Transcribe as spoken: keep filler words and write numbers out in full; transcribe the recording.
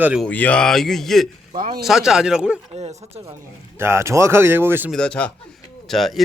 가지고 이야, 이게 이게 빵이 사자 아니라고요? 예, 사자가 아니에요. 자, 정확하게 재보겠습니다. 자, 자.